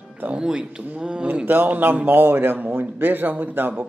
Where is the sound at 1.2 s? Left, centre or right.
Right.